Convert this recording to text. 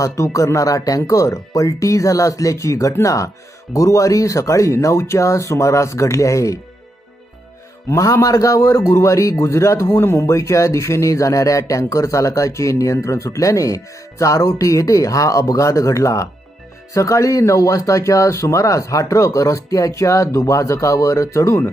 वाहतूक करणारा टँकर पलटी झाला असल्याची घटना गुरुवारी सकाळी 9च्या सुमारास घडली आहे. महामार्गावर गुरुवारी गुजरातहून मुंबईच्या दिशेने जाणाऱ्या टँकर चालकाचे नियंत्रण सुटल्याने चारोटी येथे हा अपघात घडला. सकाळी 9 वाजताच्या सुमारास हा ट्रक रस्त्याच्या दुभाजकावर चढून.